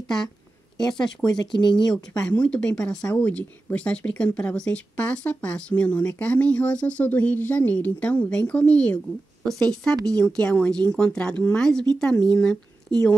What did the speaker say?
Tá? Essas coisas que nem eu, que faz muito bem para a saúde, vou estar explicando para vocês passo a passo. Meu nome é Carmen Rosa, sou do Rio de Janeiro, então vem comigo. Vocês sabiam que é onde encontrado mais vitamina e